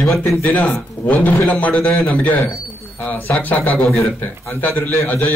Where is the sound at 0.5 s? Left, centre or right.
Left.